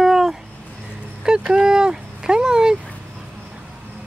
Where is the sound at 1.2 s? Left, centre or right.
Centre.